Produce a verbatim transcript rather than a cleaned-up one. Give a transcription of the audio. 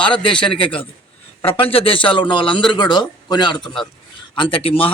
భారతదేశానికే కాదు, ప్రపంచ దేశాల్లో ఉన్న వాళ్ళందరూ కూడా కొనియాడుతున్నారు. అంతటి మహా.